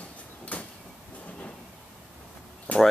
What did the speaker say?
Alright,